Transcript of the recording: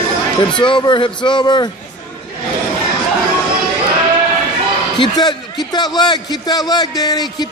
Hips over, hips over. Keep that leg, Danny. Keep